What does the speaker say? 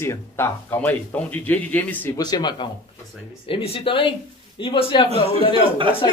Tá, calma aí. Então DJ, DJ, MC. Você, Macarrão? Eu sou MC. MC também? E você, Rafael, o Daniel? Dançarino.